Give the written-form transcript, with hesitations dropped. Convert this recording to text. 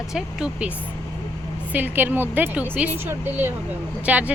আছে two piece, সিল্কের মধ্যে two piece. Screenshot দিলেই হবে আমাদের। যার।